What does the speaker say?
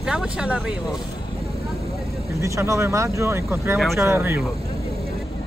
Incontriamoci all'arrivo. Il 19 maggio incontriamoci all'arrivo.